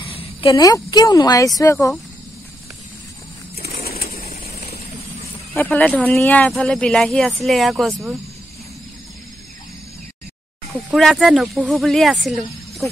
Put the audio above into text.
কেনেকৈও নোৱাৰিছোঁ আকৌ। এফালে ধনিয়া, এফালে বিলাহী আছিলে, এয়া গছবোৰ। কুকুৰা যে নপুহো বুলি আছিলো।